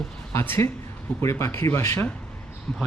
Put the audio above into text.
আছে, উপরে পাখির বাসা।